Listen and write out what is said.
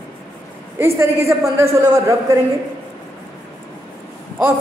इस तरीके से 15-16 बार रब करेंगे और।